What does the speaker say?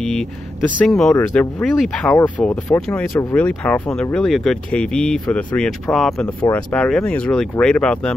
The Xing motors, they're really powerful. The 1408s are really powerful, and they're really a good KV for the 3-inch prop and the 4S battery. Everything is really great about them.